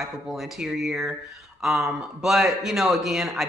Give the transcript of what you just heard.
Wipeable interior. But you know, again, I